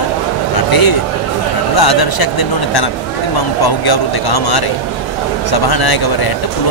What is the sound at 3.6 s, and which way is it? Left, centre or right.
Speech, left.